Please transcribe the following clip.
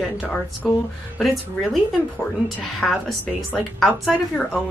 Get into art school, but it's really important to have a space like outside of your own